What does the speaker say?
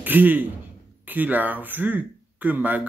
Qu'il a vu que